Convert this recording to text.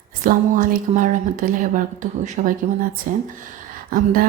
আসসালামু আলাইকুম আর রহমতুল্লাহ বারকাতুহু। সবাই কেমন আছেন? আমরা